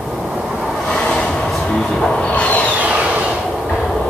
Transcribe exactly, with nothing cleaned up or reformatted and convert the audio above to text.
Excuse you.